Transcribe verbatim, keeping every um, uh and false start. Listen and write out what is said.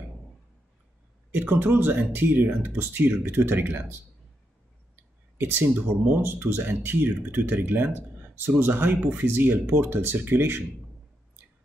It controls the anterior and posterior pituitary glands. It sends hormones to the anterior pituitary gland through the hypophyseal portal circulation.